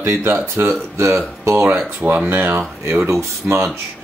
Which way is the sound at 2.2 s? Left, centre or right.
Right.